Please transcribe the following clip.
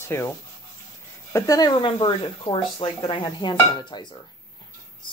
Too. But then I remembered, of course, like that I had hand sanitizer.